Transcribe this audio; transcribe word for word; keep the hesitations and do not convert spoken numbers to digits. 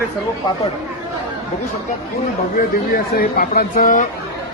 सर्व पापड बघू शकता, पूर्ण भव्य दिव्य असं हे पापडांचं.